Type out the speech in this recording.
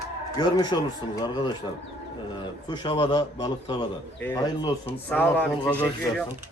Görmüş olursunuz arkadaşlar. Kuş havada, balık tavada. Evet. Hayırlı olsun. Allah Sağ ol abi, bol kazanç teşekkür ediyorum. versin.